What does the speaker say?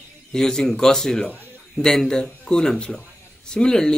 using Gauss's law than the Coulomb's law. Similarly,